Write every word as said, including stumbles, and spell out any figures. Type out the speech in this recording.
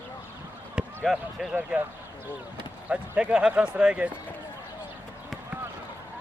Gel Şezer gel. Hadi tekrar Hakan sıraya geç.